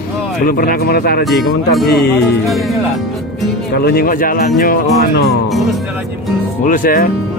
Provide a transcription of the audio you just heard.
Belum pernah ke Muratara, Ji. Komentar, Ji. Kalau nyingok jalannyo, oh, anu. Mulus jalannya, mulus. Mulus ya?